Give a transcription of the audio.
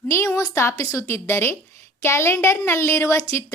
ನೀವು ಸ್ಥಾಪಿಸುತ್ತಿದ್ದರೆ, ಕ್ಯಾಲೆಂಡರ್ನಲ್ಲಿರುವ ಚಿತ್ರ.